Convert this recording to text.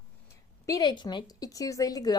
Bir ekmek 250 gram.